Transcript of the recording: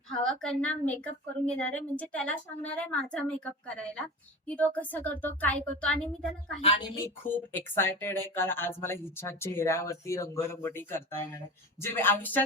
भावाकडनं makeup करून घेणार आहे, म्हणजे त्याला सांगणार आहे माझा मेकअप करायला की तो कसं करतो, काय करतो आणि मी त्याला काही आणि मी खूप एक्सायटेड आहे, कारण आज मला हिच्या चेहऱ्यावरती रंगरंगोटी करता येणार आहे, जे मी आयुष्यात.